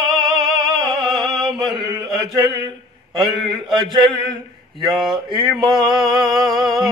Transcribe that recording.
अल अजल अल अजल या इमाम।